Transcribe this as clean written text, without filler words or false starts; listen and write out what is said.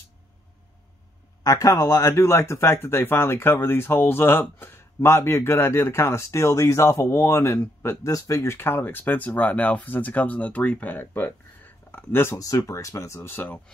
I do like the fact that they finally cover these holes up. Might be a good idea to kind of steal these off of one, but this figure's kind of expensive right now since it comes in a 3-pack, but this one's super expensive, so.